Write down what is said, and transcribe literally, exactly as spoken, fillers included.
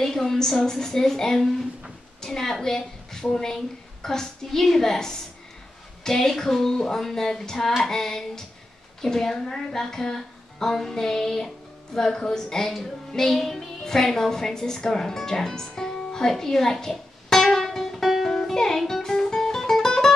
On Soul Sisters, and tonight we're performing Across the Universe. Daddy Cool on the guitar and Gabriella Murray-Barker on the vocals, and me, Fran Francisco on the drums. Hope you like it. Thanks.